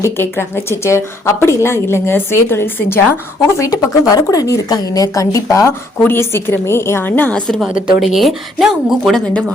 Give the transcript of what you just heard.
கேட்குறாங்க. சிச்சே அப்படிலாம் இல்லைங்க, சுய தொழில் செஞ்சா உங்க வீட்டு பக்கம் வரக்கூடாதுன்னு இருக்கா என்ன? கண்டிப்பா கூடிய சீக்கிரமே என் அண்ணன் ஆசீர்வாதத்தோடயே நான் உங்க கூட வந்து.